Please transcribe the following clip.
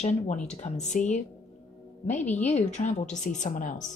Wanting to come and see you. Maybe you travel to see someone else.